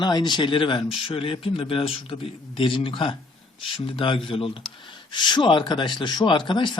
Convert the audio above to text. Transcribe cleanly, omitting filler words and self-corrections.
Aynı şeyleri vermiş. Şöyle yapayım da biraz şurada bir derinlik. Ha, şimdi daha güzel oldu. Şu arkadaşla şu arkadaş.